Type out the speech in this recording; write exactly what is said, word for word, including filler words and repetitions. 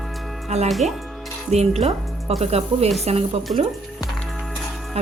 అలాగే దీంట్లో ఒక కప్పు వేరుశనగ పప్పులు.